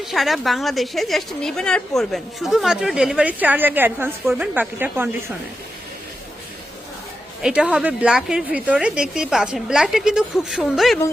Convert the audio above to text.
সারা বাংলাদেশে। জাস্ট নেবেন আর পরবেন, শুধুমাত্র ডেলিভারি চার্জ আগে অ্যাডভান্স করবেন, বাকিটা কন্ডিশনে। এটা হবে ব্ল্যাকের ভিতরে, দেখতেই পাচ্ছেন ব্ল্যাকটা কিন্তু খুব সুন্দর এবং